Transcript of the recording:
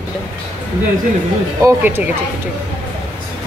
ऐसे लेते। ओके, ठीक है, ठीक है, ठीक है।